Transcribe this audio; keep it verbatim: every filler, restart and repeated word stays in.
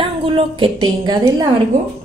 Rectángulo que tenga de largo.